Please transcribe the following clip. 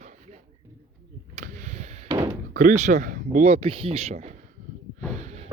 Криша була тихіша.